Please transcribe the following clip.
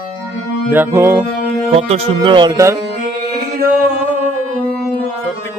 দেখো কত সুন্দর অল্টার। সত্যি।